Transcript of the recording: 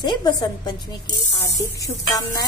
से बसंत पंचमी की हार्दिक शुभकामनाएं।